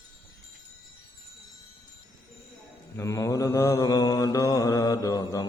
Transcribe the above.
Namo tassa bhagavato arahato